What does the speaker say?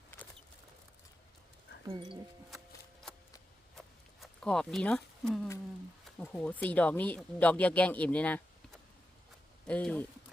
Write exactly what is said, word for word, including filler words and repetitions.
กรอบดีเนาะ อืม โอ้โหสี่ดอกนี้ดอกเดียวแกงอิ่มเลยนะ เออ